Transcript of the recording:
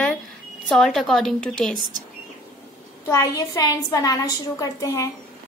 Salt according to taste. तो आइए friends, बनाना शुरू करते हैं।